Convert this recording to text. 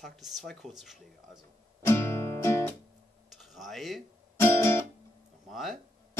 Taktes zwei kurze Schläge. Also 3, nochmal.